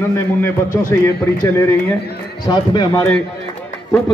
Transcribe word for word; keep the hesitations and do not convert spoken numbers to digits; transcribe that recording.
नन्हे मुन्ने बच्चों से ये परिचय ले रही हैं। साथ में हमारे उप।